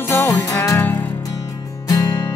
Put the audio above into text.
All we had.